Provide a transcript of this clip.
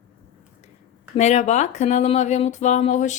Merhaba, kanalıma ve mutfağıma hoş